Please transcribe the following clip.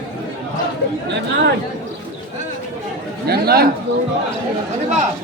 নেন নাই।